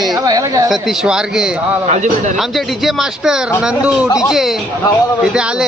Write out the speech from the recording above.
सतीश वारगे, आमचे DJ master Nandu DJ इथे आले.